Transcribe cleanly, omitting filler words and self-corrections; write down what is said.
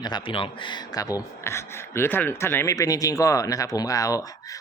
นะครับ พี่น้องครับผมอ่ะหรือท่านไหนไม่เป็นจริงๆก็นะครับ ผมเอา